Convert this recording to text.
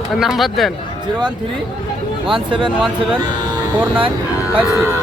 Number দেন। 01317174956।